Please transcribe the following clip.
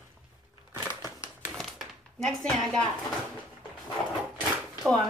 Next thing I got, oh, I